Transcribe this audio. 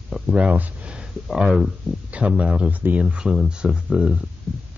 Ralph, are come out of the influence of the